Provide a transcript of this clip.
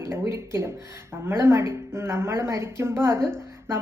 ഒരിക്കലും. നമ്മൾ മരിക്കുമ്പോൾ അത്.